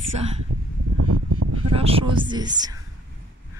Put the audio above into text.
Хорошо здесь.